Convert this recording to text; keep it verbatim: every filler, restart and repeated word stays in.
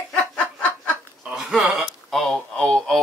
Oh, oh, oh.